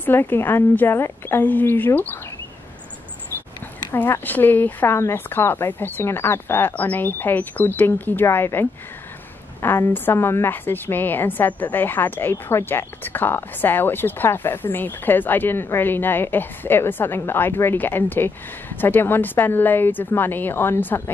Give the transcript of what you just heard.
It's looking angelic as usual. I actually found this cart by putting an advert on a page called Dinky Driving, and someone messaged me and said that they had a project cart for sale, which was perfect for me because I didn't really know if it was something that I'd really get into, so I didn't want to spend loads of money on something.